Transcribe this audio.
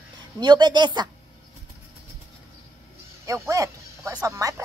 Me obedeça. Eu aguento. Agora só mais pra